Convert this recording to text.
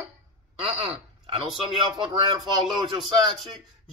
I know some of y'all fuck around and fall in love with your side chick.